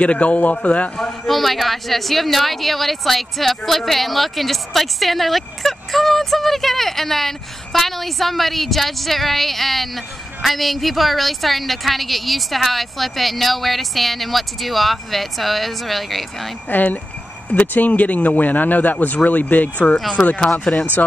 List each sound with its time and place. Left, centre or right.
0.0 s speech: left
1.2 s a woman's voice: centre
16.6 s speech: left